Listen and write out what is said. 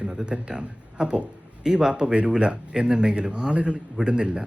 തെറ്റാണ്. അപ്പോൾ ഈ വാപ്പ വരൂല എന്നുണ്ടെങ്കിലും ആളുകൾ വിടുന്നില്ല.